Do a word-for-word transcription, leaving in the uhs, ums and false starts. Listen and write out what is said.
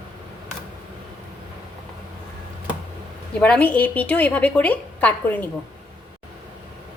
এবার আমি এই পিঠও এভাবে করে কাট করে নিব।